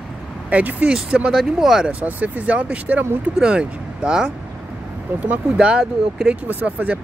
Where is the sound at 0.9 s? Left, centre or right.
Centre.